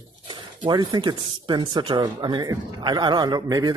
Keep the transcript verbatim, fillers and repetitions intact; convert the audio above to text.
Why do you think it's been such a, I mean, it, I, I don't know, maybe.